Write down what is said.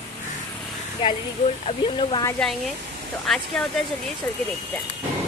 Gallery gold, अभी हम लोग वहाँ जाएंगे। तो आज क्या होता है चलिए चल के देखते हैं।